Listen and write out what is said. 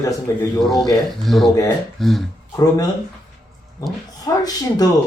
않습니까? 요렇게, 요렇게. 그러면 훨씬 더.